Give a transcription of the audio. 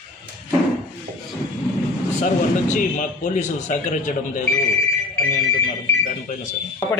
Sir, వాళ్ళు వచ్చి మాకు పోలీసులు సహకరించడం లేదు అని అంటున్నారు, దానిపైన సార్.